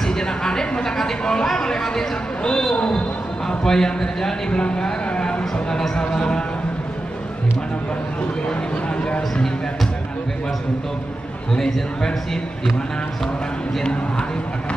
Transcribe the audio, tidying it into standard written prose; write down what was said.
Jenak Arif mengotak-atik bola melewati satu. Oh, apa yang terjadi? Pelanggaran, saudara-saudara, di mana Bang ini melanggar sehingga tendangan bebas untuk Legend Persib, di mana seorang Jenal Arif akan.